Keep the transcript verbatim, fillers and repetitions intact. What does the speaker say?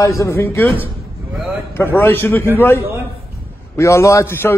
Is everything good? Preparation looking great? We are live to show.